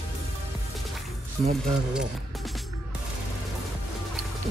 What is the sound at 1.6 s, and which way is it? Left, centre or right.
Speech, centre.